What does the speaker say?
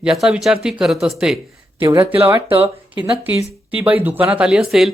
याचा विचार ती करत असते. तेवढ्यात तिला वाटतं की नक्कीच ती बाई दुकानात आली असेल.